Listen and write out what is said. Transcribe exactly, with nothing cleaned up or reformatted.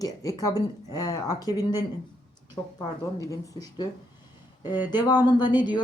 Ekabin, e, akabinde, çok pardon, dilim sürçtü. E, devamında ne diyor?